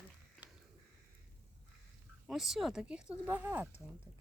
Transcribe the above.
Ось, таких тут багато.